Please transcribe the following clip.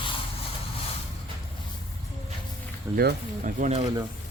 അല്ലയോ, എനിക്ക് പണിയാവല്ലോ.